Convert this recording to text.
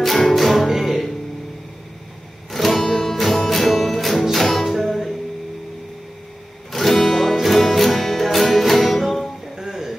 โน้ต A ตรงตะโกนว่าชอบเธอ พอเธอจริงๆได้ในโลก